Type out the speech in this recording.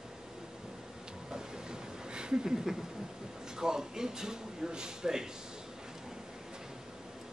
It's called Into Your Space.